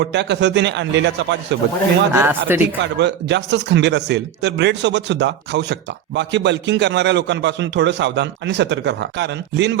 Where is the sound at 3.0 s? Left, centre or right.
Right.